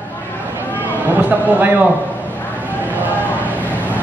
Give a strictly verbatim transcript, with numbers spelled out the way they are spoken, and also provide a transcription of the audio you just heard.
Kumusta po kayo?